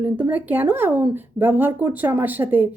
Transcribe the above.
তোমরা কেন এমন ব্যবহার করছো আমার সাথে?